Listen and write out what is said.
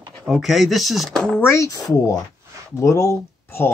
Okay, this is great for little